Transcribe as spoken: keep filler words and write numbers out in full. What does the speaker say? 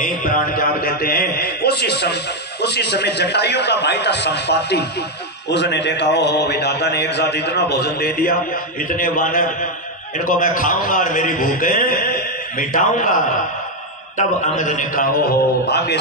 यहीं प्राण त्याग देते हैं। उसी सम, उसी समय जटायु का भाई था संपाति, उसने देखा ओहो विधाता ने एक साथ इतना भोजन दे दिया, इतने वानर, इनको मैं खाऊंगा और मेरी भूखें मिटाऊंगा। तब अंगद ने कहा ओहो भाग्य।